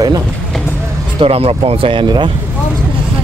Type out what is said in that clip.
होइन, यस्तो राम्रो पाउँछ यहाँनिर।